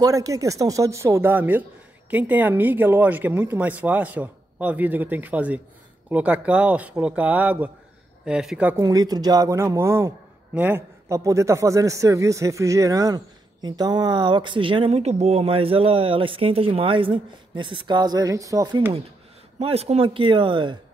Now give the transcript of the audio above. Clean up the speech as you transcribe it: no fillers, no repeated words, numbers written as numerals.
Agora aqui é questão só de soldar mesmo. Quem tem amiga, é lógico, é muito mais fácil, ó. Ó a vida que eu tenho que fazer. Colocar calço, colocar água, ficar com um litro de água na mão, né? Para poder estar fazendo esse serviço, refrigerando. Então a oxigênio é muito boa, mas ela esquenta demais, né? Nesses casos aí a gente sofre muito. Mas como aqui, ó,